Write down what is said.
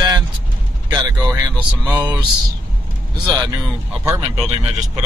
Gotta go handle some mows. This is a new apartment building they just put